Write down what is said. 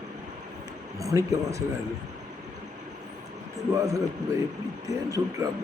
மாணிக்க வாசகர் திருவாசகத்தில் எப்படி தேன் சுற்றா.